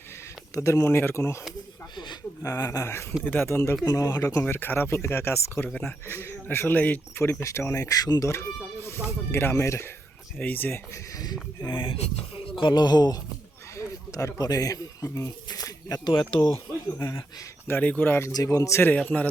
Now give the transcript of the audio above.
তাদের মনে আর কোনো দ্বিধাদ্বন্দ্ব, কোনো রকমের খারাপ লাগা কাজ করবে না। আসলে এই পরিবেশটা অনেক সুন্দর। গ্রামের এই যে কলহ, তারপরে এত এত গাড়ি ঘোড়ার জীবন ছেড়ে আপনারা।